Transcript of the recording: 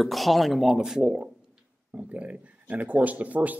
Calling them on the floor, okay? And of course, the first